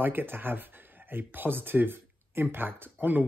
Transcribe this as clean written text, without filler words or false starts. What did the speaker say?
I get to have a positive impact on the